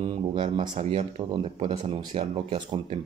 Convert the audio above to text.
Un lugar más abierto donde puedas anunciar lo que has contemplado.